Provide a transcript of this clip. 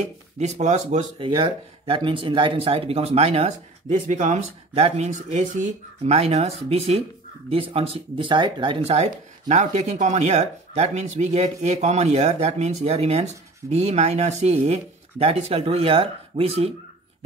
This plus goes here, that means in right hand side becomes minus. This becomes, that means AC minus BC, this on this side, right hand side. Now taking common here, that means we get A common here, that means here remains B minus C, that is equal to, here we see